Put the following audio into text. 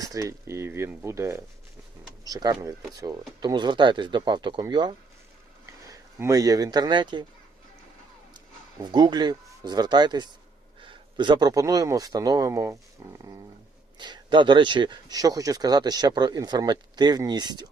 Пристрій, і він буде шикарно відпрацьовувати. Тому звертайтесь до pavto.com.ua. Ми є в інтернеті, в Гуглі, звертайтесь, запропонуємо, встановимо. Да, до речі, що хочу сказати ще про інформативність.